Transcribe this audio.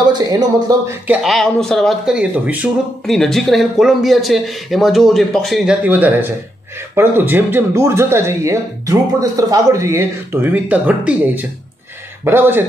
બરાબર છે. એનો મતલબ કે આ અનુસાર વાત કરીએ તો વિષુવવૃત્તની નજીક રહેલ કોલંબિયા છે, એમાં જો જે પક્ષીની જાતિ વધારે છે, પરંતુ જેમ જેમ દૂર જતા જઈએ, ધ્રુવ પ્રદેશ તરફ આગળ જઈએ તો વિવિધતા ઘટતી જાય છે. બરાબર છે.